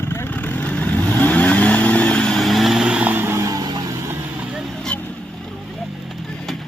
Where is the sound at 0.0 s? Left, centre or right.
Left.